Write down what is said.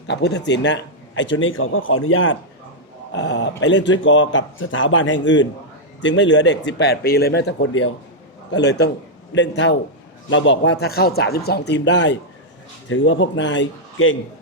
กับผู้ตัดสินนะไอ้ชุดนี้เขาก็ขออนุญาต ไปเล่นถ้วยกอกับสถาบันแห่งอื่น จึงไม่เหลือเด็ก 18 ปีเลยแม้แต่คนเดียว ก็เลยต้องเล่นเท่า เราบอกว่าถ้าเข้า 32 ทีมได้ ถือว่าพวกนายเก่ง